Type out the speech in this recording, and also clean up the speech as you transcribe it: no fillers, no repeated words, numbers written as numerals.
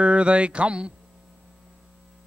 They come.